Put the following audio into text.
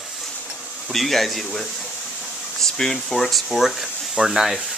What do you guys eat it with? Spoon, fork, spork, or knife?